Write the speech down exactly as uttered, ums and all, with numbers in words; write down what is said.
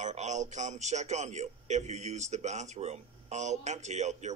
I'll come check on you. If you use the bathroom, I'll empty out your